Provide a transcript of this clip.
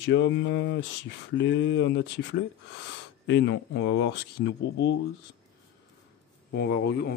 Sifflet, un autre sifflet. Et non, on va voir ce qu'il nous propose. Bon, on